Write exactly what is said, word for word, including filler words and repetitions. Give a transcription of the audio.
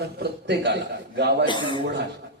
प्रत्येकाला गावाची ओढ असते.